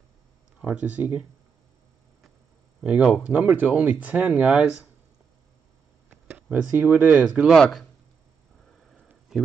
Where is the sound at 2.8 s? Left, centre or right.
Centre.